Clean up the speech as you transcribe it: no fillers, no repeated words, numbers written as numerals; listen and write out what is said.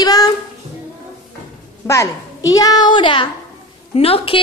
Vale, y ahora nos queda.